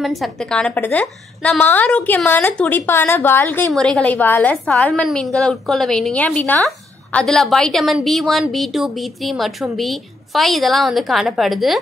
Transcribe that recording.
சத்து காணப்படுது. நம் ஆரோக்கியமான துடிப்பான வாழ்க்கை முறைகளை வாழ சால்மன் மீன்களை உட்கொள்ள வேண்டும். ஏன் அப்படின்னா அதில் vitamin B1, B2, B3 மற்றும் B5 இதெல்லாம் வந்து காணப்படுது.